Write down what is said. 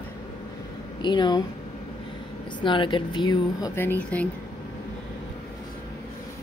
You know, it's not a good view of anything.